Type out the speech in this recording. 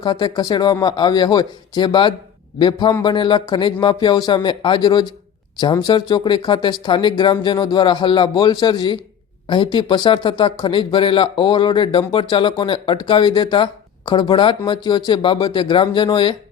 ખાતે ખસેડવામાં આવ્યા હોય, જે બાદ બેફામ બનેલા ખનીજ માફિયાઓ સામે આજરોજ જામસર ચોકડી ખાતે સ્થાનિક ગ્રામજનો દ્વારા હલ્લાબોલ સર્જી અહીંથી પસાર થતા ખનીજ ભરેલા ઓવરલોડેડ ડમ્પર ચાલકોને અટકાવી દેતા ખળભળાટ મચ્યો છે. બાબતે ગ્રામજનોએ.